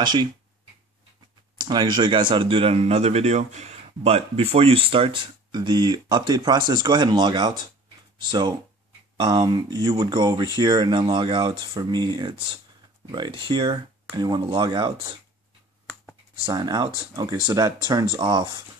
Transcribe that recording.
Kaashi. And I can show you guys how to do that in another video. But before you start the update process, go ahead and log out. So you would go over here and then log out. For me, it's right here. And you want to log out, sign out. Okay, so that turns off.